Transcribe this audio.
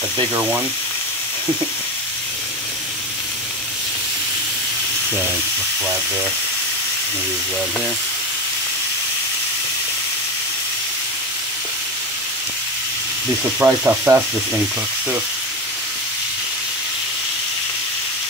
The bigger one. Okay, the flat there. I'm gonna use that here. Be surprised how fast this thing cooks too.